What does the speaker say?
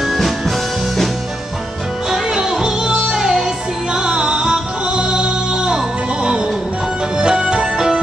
哎哟，我的声苦。